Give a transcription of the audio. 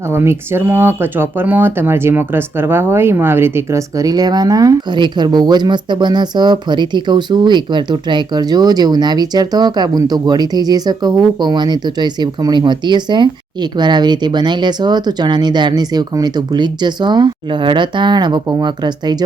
હવે મિક્સરમાં કે ચોપરમાં તમારે જેમાં ક્રશ કરવા હોય એમાં આવી રીતે ક્રશ કરી લેવાના. ખરેખર બહુ જ મસ્ત બનશે. ફરીથી કહું છું, એકવાર તો ટ્રાય કરજો. જેવું ના વિચારતો કે આ બૂન તો ગોળી થઈ જઈ શકે હું, પૌવાની તો ચોય સેવ ખમણી હોતી હશે. એકવાર આવી રીતે બનાવી લેશો તો ચણાની દાળની સેવ ખમણી તો ભૂલી જ જશો. એટલે હળતાણ હવે પૌવા ક્રશ થઈ.